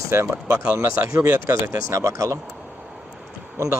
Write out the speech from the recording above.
Bakalım. Mesela Hürriyet gazetesine bakalım. Bunu da